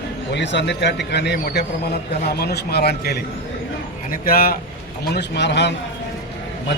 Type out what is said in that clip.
पोलिसांनी त्या ठिकाणी मोठ्या प्रमाणात त्यांना अमानुष मारहाण केली आणि त्या अमानुष मारहाणमध्ये.